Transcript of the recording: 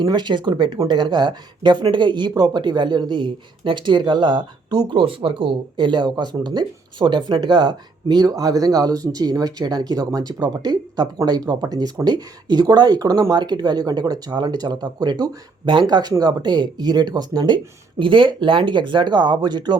Invest చేసుకుని పెట్టుకుంటే కనుక డెఫినెట్గా ఈ ప్రాపర్టీ వాల్యూ అనేది నెక్స్ట్ ఇయర్ కల్లా 2 క్రోర్స్ వరకు వెళ్ళే అవకాశం ఉంటుంది. సో డెఫినెట్గా మీరు ఆ విధంగా ఆలోచించి ఇన్వెస్ట్ చేయడానికి ఇది ఒక మంచి ప్రాపర్టీ. తప్పకుండా ఈ ప్రాపర్టీని తీసుకోండి. ఇది కూడా ఇక్కడున్న మార్కెట్ వాల్యూ కంటే కూడా చాలా అంటే చాలా తక్కువ rate. Bank auction కాబట్టి ఈ రేటుకి వస్తుందండి. ఇదే ల్యాండ్కి ఎగ్జాక్ట్గా ఆపోజిట్లో.